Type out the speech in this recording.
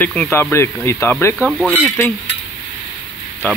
Sei como tá brecando. E tá brecando bonito, hein? Tá.